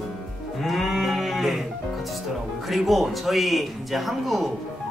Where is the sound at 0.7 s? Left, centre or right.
Centre.